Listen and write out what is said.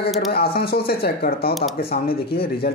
अगर मैं आसनसोल से चेक करता हूँ तो आपके सामने देखिए रिजल्ट।